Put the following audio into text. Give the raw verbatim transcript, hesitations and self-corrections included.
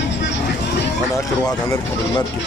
أنا آخر واحد هنركب المركب.